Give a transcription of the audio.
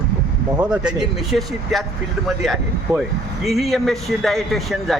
बहुत अच्छे. त्याची मिसेस ही त्याच फील्डमध्ये आहे. तीही MSc dietitian झाली.